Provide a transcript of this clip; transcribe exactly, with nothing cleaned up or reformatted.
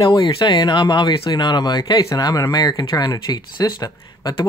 Know what you're saying. I'm obviously not on my case, and I'm an American trying to cheat the system. But the